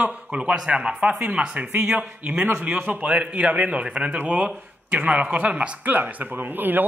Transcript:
Con lo cual será más fácil, más sencillo y menos lioso poder ir abriendo los diferentes huevos, que es una de las cosas más claves de Pokémon GO. Y luego